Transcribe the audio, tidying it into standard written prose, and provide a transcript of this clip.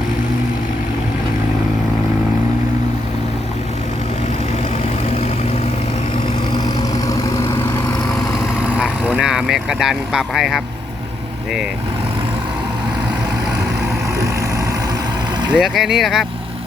อ่ะหัวหน้าแม็กกระดันปรับให้ครับ นี่ เหลือแค่นี้แหละครับ